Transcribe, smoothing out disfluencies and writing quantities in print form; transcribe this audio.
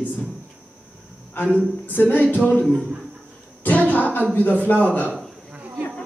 And Senai told me, tell her I'll be the flower girl.